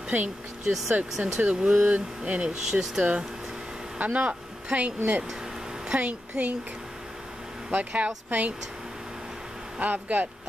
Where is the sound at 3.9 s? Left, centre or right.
Right.